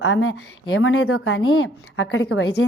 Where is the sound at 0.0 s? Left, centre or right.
Left.